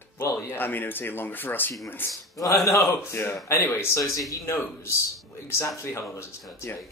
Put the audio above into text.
Well, yeah. I mean, it would take longer for us humans. I know. Yeah. Anyway, so he knows exactly how long it's going to take.